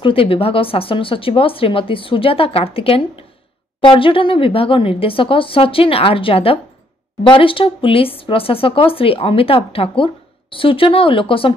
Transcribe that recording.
ସଂସ୍କୃତି ବିଭାଗ ଶାସନ ସଚିବ ଶ୍ରୀମତୀ ସୁଜାତା କାର୍ତ୍ତିକେୟନ, ପର୍ଯ୍ୟଟନ ବିଭାଗ ନିର୍ଦ୍ଦେଶକ ସଚିନ ଆର୍ ଯାଦବ, ବରିଷ୍ଠ ପୁଲିସ ପ୍ରଶାସକ ଶ୍ରୀ ଅମିତାଭ ଠାକୁର, ସୂଚନା ଓ ଲୋକ।